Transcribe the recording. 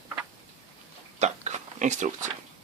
Tak, instrukcja.